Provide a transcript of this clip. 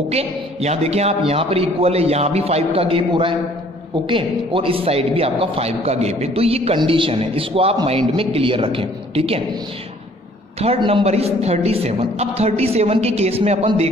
Okay, यहाँ देखिए आप, यहाँ पर इक्वल है, यहाँ भी 5 का गैप हो रहा है, ओके, और इस साइड भी आपका 5 का गैप है। तो ये कंडीशन है, इसको आप माइंड में क्लियर रखें, ठीक है। Third number is 37। अब 37 के केस में अपन देख